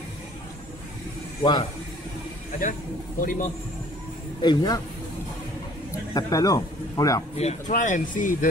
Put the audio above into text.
哇！阿姐，好啲麼？欸，而家特別咯，好了。Try and see.